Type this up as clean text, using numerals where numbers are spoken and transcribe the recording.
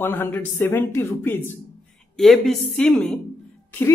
170 rupees, ABC में 3।